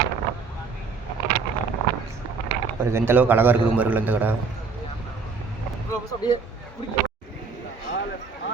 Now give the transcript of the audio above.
பாருங்க எந்த அளவுக்கு அழகாக இருக்குது பாருங்கள் இந்த கடை.